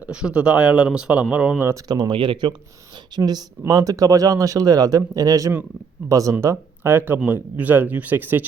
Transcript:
Şurada da ayarlarımız falan var. Onlara tıklamama gerek yok. Şimdi mantık kabaca anlaşıldı herhalde. Enerjim bazında ayakkabımı güzel yüksek seç.